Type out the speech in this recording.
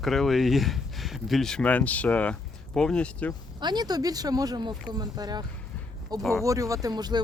Покрили її більш-менш повністю. А ні, то більше можемо в коментарях обговорювати, можливо.